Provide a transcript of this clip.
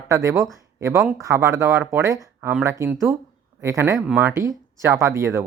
দেব এবং খাবার দেওয়ার পরে আমরা কিন্তু এখানে মাটি চাপা দিয়ে দেবো।